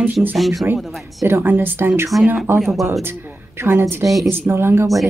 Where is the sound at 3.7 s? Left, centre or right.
Right.